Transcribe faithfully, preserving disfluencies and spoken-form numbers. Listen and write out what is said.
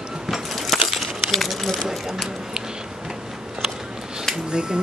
Doesn't look like I'm gonna. They can.